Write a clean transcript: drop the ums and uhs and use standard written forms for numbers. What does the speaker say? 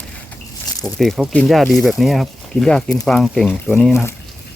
ปกติเขากินหญ้าดีแบบนี้ครับ กินหญ้ากินฟางเก่งตัวนี้นะครับ